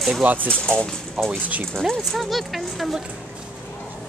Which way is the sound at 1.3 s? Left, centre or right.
Right.